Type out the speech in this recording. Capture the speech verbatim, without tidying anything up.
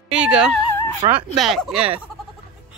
Here you go. Front, back, yes.